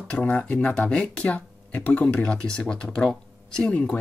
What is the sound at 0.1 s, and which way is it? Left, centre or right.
Speech, centre.